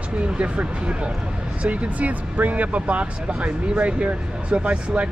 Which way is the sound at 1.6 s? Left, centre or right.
Right.